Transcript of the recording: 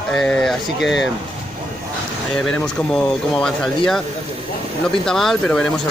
Así que veremos cómo avanza el día. No pinta mal, pero veremos a